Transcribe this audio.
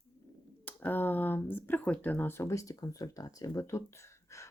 Приходьте на особисті консультації, бо тут.